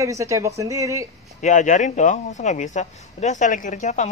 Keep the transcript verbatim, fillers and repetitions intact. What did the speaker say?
Bisa cebok sendiri. Ya ajarin dong, masa nggak bisa? Udah saya lagi kerja, Pak.